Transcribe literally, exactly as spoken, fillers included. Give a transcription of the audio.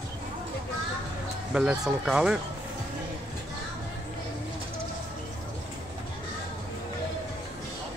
Bellezza locale.